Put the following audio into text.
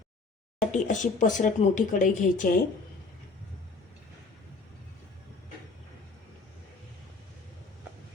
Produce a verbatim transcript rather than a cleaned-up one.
साठी अशी पसरट मोठी कढई घ्यायची आहे.